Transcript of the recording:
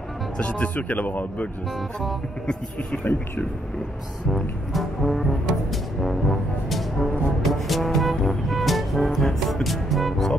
Ça, j'étais sûr qu'elle allait avoir un bug. Thank you. Ça.